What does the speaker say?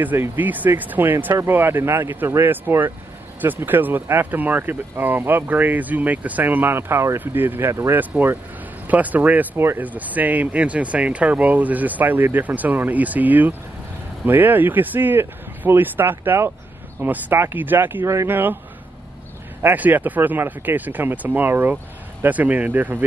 Is a V6 twin turbo. I did not get the Red Sport just because with aftermarket upgrades, you make the same amount of power if you did if you had the Red Sport. Plus the Red Sport is the same engine, same turbos. It's just slightly a different tune on the ECU. But yeah, you can see it fully stocked out. I'm a stocky jockey right now. Actually, at the first modification coming tomorrow. That's gonna be in a different video.